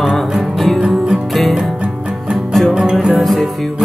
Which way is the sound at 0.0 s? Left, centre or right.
Centre.